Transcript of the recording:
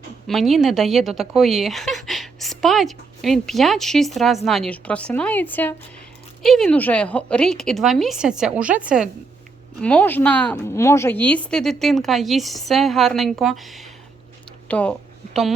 Мені не дає до такої спать. Він 5-6 разів на ніч просинається, і він уже рік і 2 місяці, уже це можна, може їсти дитинка, їсть все гарненько. То тому.